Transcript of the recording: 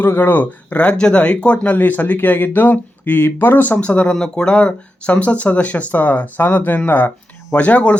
ದೂರುಗಳು ರಾಜ್ಯದ ಹೈಕೋರ್ಟ್ನಲ್ಲಿ ಸಲ್ಲಿಕೆಯಾಗಿದ್ದು, ಈ ಇಬ್ಬರು ಸಂಸದರನ್ನು ಕೂಡ ಸಂಸತ್ ಸದಸ್ಯ ಸ್ಥಾನದಿಂದ ವಜಾಗೊಳಿಸ.